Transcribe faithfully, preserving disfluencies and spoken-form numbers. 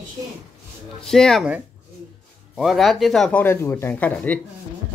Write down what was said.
ရှင်းရမယ်။ဟောဒါတစ္ဆာဖောက်တဲ့သူကိုတန်ခတ်တာလေ။